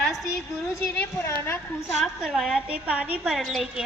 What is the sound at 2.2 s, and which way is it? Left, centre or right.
Speech, centre.